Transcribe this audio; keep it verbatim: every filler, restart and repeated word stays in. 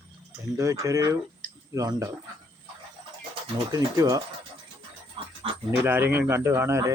എന്തോ ചെറിയ ഇതുണ്ട്, നോക്കി നിൽക്കുക. മുന്നിൽ ആരെങ്കിലും കണ്ടു കാണാൻ.